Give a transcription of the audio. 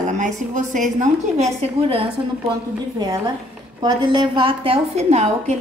Mas se vocês não tiver segurança no ponto de vela, pode levar até o final, que